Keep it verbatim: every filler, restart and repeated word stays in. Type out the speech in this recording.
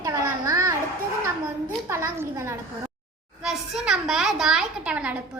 விளாட்லாம். அடுத்தது நம்ம வந்து பல்லாங்குழி விளாட போகிறோம். ஃபஸ்ட்டு நம்ம தாயக்கட்டை விளாட போகிறோம்.